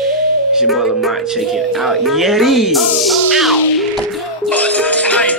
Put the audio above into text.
It's your boy Lamont checking out. Yeti! Ow!